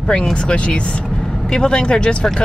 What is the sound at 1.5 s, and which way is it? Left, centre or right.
Speech, centre.